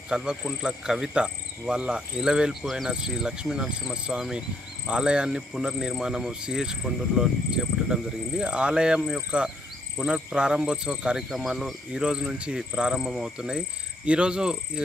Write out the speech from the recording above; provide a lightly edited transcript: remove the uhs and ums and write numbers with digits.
కల్వకుంట్ల కవిత వాళ్ళ ఇలవేల్పు అయిన శ్రీ లక్ష్మీ నరసింహస్వామి ఆలయాన్ని పునర్నిర్మాణము సిహెచ్ కొండూరులో చేపట్టడం జరిగింది. ఆలయం యొక్క పునర్ప్రారంభోత్సవ కార్యక్రమాలు ఈరోజు నుంచి ప్రారంభమవుతున్నాయి. ఈరోజు